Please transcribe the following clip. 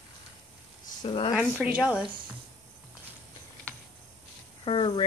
So that's I'm pretty jealous. Her.